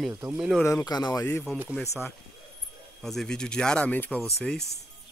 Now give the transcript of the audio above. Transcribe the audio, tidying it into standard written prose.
Estamos melhorando o canal aí, vamos começar a fazer vídeo diariamente pra vocês.